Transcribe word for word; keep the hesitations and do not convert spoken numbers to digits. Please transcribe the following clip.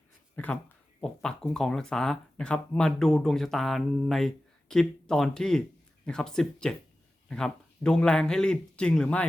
นะครับปกปักคุ้มครองรักษานะครับ มาดูดวงชะตาในคลิปตอนที่นะครับสิบเจ็ดนะครับดวงแรงให้รีบจริงหรือไม่